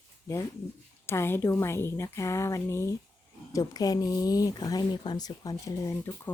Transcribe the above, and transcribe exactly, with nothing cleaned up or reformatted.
เดี๋ยว ถ่ายให้ดูใหม่อีกนะคะ วันนี้ จบแค่นี้ขอให้มีความสุขความเจริญทุกคน